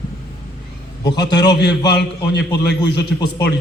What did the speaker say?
Bohaterowie walk o niepodległość Rzeczypospolitej.